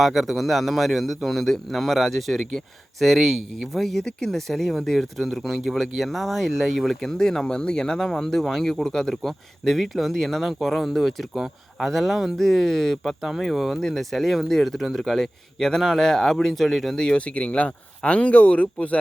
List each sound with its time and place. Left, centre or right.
0.0 s speech: centre
6.9 s speech: centre
9.2 s speech: centre
11.9 s speech: centre
12.4 s speech: centre
13.2 s speech: centre
17.2 s speech: left